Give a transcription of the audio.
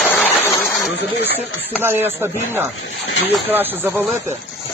Розумієш, стіна є стабільна, її краще завалити.